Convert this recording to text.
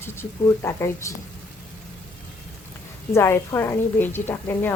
पूड टाकायची. जायफळ आणि वेलची टाकल्याने.